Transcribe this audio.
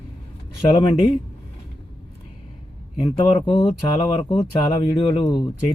Shalom అండి. ఇంతవరకు చాలా వరకు చాలా వీడియోలు.